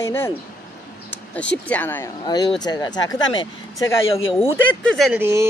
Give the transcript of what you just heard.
아이는 쉽지 않아요. 아유, 제가 자, 그 다음에 제가 여기 오데트 젤리.